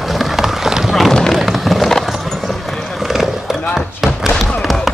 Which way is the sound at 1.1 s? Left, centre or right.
Centre.